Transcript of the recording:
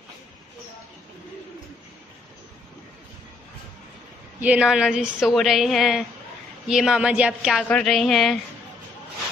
ये नाना जी सो रहे हैं। ये मामा जी आप क्या कर रहे हैं?